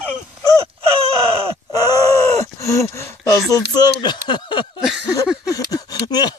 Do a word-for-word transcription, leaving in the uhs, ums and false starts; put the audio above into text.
А зацепка? Не.